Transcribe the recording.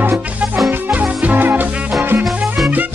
(no speech)